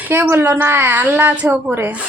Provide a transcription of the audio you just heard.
কে বললো না, আল্লাহ আছে ওপরে।